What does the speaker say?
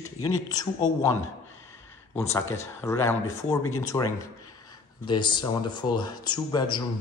Unit 201, Woonsocket, Rhode Island. Before we begin touring this wonderful two-bedroom,